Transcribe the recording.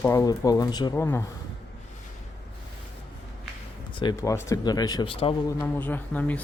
Пали по лонжерону. Цей пластик, до речі, вставили нам уже на місце.